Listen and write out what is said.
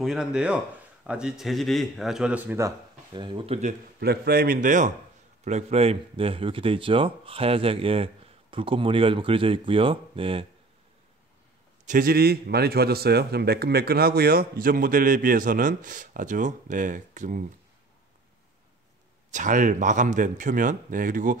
동일한데요. 아직 재질이 좋아졌습니다. 예, 이것도 이제 블랙 프레임인데요. 블랙 프레임, 네, 이렇게 돼 있죠. 하얀색, 예, 불꽃 무늬가 좀 그려져 있고요. 네, 재질이 많이 좋아졌어요. 좀 매끈매끈하고요. 이전 모델에 비해서는 아주, 네, 좀 잘 마감된 표면, 네, 그리고.